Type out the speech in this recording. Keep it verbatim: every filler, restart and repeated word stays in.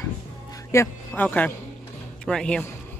Yeah, okay. Right here.